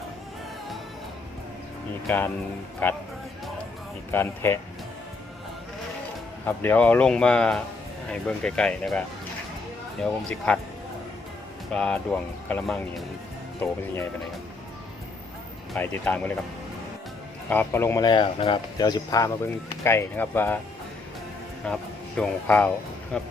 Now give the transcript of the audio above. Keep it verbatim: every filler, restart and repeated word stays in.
มีการกัด มีการแทะ ครับเดี๋ยวเอาลงมาให้เบิ่งไกลๆแล้วก็ เดี๋ยวผมสิคัด ปลาดวงกะละมังนี่มันโตเป็นยังไงไปไหนครับ ไปติดตามกันเลยครับ ครับก็ลงมาแล้วนะครับ เดี๋ยวจะพามาเบิ่งใกล้นะครับว่า นะครับดวงข้าวนะครับ